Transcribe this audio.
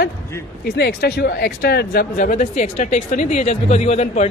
इसने एक्स्ट्रा जबरदस्ती extra takes तो नहीं दिए just because he was on.